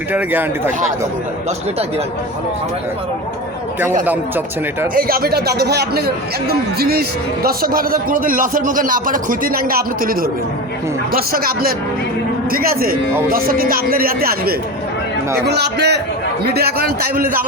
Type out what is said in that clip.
লিটারের গ্যারান্টি থাকবে একদম। 10 litre guarantee. কেমন দাম চাচ্ছেন এটার? এই গাভিটা দাদু ভাই, আপনি একদম জিনিস দর্শক ভাই কোনোদিন লসের মুখে না পারে খুঁতি নাংটা আপনি তুলে ধরবেন। দর্শক আপনার, ঠিক আছে, দর্শক কিন্তু আপনার ইয়াতে আসবে। না। এগুলো আপনি মিডিয়া করেন তাই বলে যে।